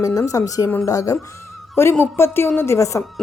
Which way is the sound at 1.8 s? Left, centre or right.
Left.